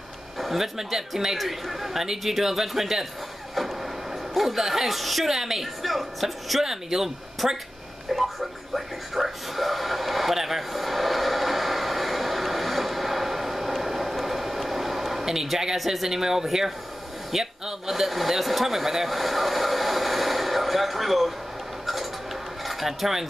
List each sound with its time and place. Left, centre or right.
0.4 s a man's voice: centre
6.6 s a man's voice: centre
8.1 s television: centre
15.8 s a man's voice: centre
17.3 s a sound: centre